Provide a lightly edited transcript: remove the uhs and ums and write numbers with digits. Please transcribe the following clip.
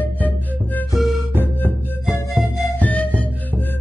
(no speech)